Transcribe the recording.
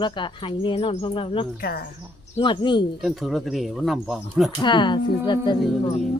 แล้วก็ให้แน่นอนของเราเนาะ ค่ะ งวดนี้ จนถือลอตเตอรี่ว่านำพร้อม ค่ะถือลอตเตอรี่ ถือลอตเตอรี่